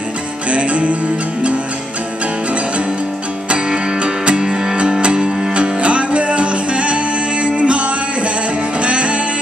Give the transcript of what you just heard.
Hang my head low. I will hang my head.